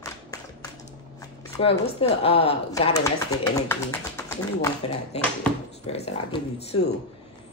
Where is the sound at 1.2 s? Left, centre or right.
Centre.